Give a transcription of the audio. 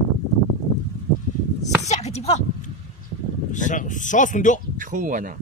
下个地炮。上松掉，抽我呢。